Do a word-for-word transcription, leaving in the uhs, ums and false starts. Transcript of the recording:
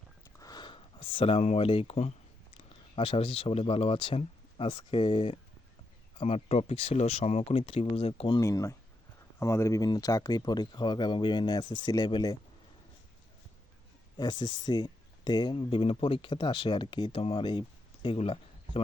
আসসালামু আলাইকুম, আশা করছি সকলে ভালো আছেন। আজকে আমার টপিক ছিল সমকোণী ত্রিভুজের কোণ নির্ণয়। আমাদের বিভিন্ন চাকরি পরীক্ষা হোক এবং বিভিন্ন এসএসসি লেভেলে, এসএসসিতে বিভিন্ন পরীক্ষাতে আসে আর কি তোমার এই এগুলা। যেমন।